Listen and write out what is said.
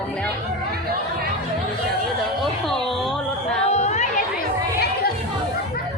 แล้ว ดูจากด้วยเหรอโอ้โห รถน้ำ